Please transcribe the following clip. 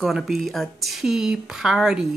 Going to be a tea party.